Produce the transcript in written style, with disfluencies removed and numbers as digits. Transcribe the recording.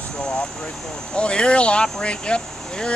Still operate though? Oh, the aerial operate, yep. The aerial.